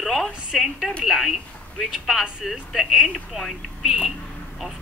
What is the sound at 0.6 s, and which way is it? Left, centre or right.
Speech, centre.